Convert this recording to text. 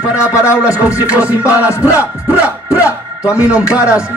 Disparar paraules com si fossin bales. Pra, pra, pra. Tu a mi no em pares.